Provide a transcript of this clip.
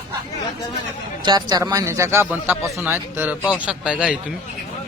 4-4 महिन्याच्या गाभण तपासून आहेत. तर पाहू शकताय गाई तुम्ही.